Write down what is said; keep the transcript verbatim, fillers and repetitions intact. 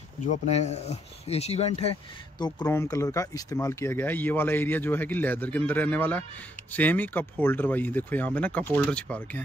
जो अपने AC vent है तो क्रोम कलर का इस्तेमाल किया गया है। ये वाला एरिया जो है कि लेदर के अंदर रहने वाला है। सेम ही कप होल्डर भाई, देखो यहाँ पे ना कप होल्डर छिपा रखे हैं।